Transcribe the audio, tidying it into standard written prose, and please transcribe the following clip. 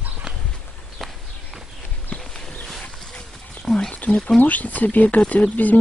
Ой, тут у меня помощница бегает, и вот без меня.